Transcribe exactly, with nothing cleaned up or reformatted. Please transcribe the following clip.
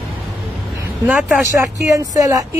Natasha Kinsella.